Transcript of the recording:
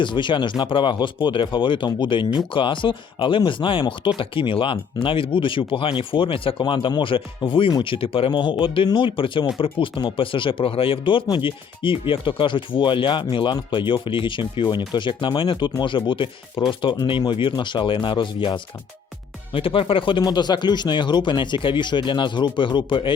Звичайно ж, на правах господаря фаворитом буде Ньюкасл, але ми знаємо, хто такий Мілан. Навіть будучи в поганій формі, ця команда може вимучити перемогу 1-0. При цьому, припустимо, ПСЖ програє в Дортмунді і, як то кажуть, вуаля, Мілан в плей-офф Ліги Чемпіонів. Тож, як на мене, тут може бути просто неймовірно шалена розв'язка. Ну і тепер переходимо до заключної групи, найцікавішої для нас групи, групи.